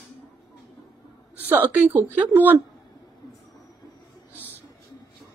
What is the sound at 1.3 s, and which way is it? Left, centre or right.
A woman's voice, right.